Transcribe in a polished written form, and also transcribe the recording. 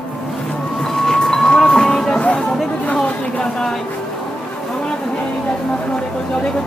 まもなく閉園いたします。お出口の方お進みください。まもなく閉園いたしますので、こちらお出口。